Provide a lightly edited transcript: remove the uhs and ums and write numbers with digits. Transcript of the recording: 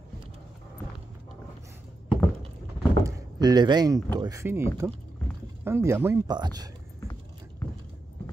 L'evento è finito, andiamo in pace.